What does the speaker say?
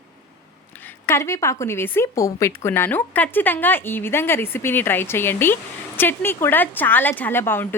కరివేపాకుని వేసి పోపు పెట్టుకున్నాను. ఖచ్చితంగా ఈ విధంగా రెసిపీని ట్రై చేయండి. చట్నీ కూడా చాలా చాలా బాగుంటుంది.